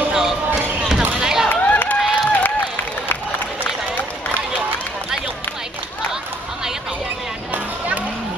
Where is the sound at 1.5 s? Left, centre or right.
Left.